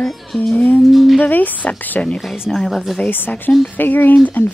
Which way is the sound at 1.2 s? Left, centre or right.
Left.